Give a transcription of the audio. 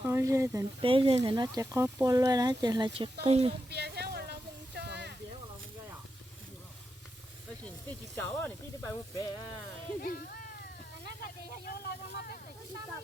Ob zeg ntawm peb zeg ntawm no ces qog pua luaj na ces hlais tsis qig.